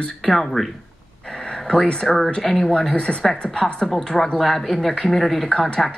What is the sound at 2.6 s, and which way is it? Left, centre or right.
Speech, left.